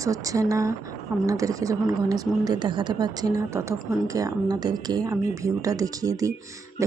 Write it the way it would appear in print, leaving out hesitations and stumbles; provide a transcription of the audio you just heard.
হচ্ছে না, আপনাদেরকে যখন গণেশ মন্দির দেখাতে পারছি না, ততক্ষণকে আপনাদেরকে আমি ভিউটা দেখিয়ে দিই।